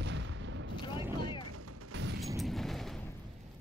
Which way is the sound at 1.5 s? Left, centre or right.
Right.